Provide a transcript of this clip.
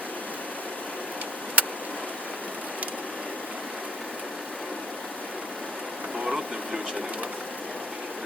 Поворот не включений у вас.